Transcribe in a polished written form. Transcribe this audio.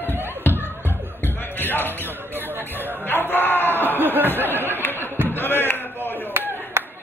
Venga, ya. ¡Ya está! ¡Ya viene, pollo!